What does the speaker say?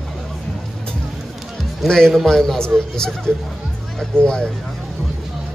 В неї немає назви до сих пір. Так буває.